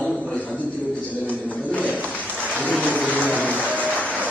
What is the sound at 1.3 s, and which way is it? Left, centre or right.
Speech, left.